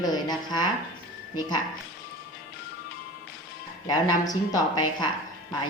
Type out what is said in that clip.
เลยนะคะ นี่ค่ะ แล้วนำชิ้นต่อไปค่ะ มา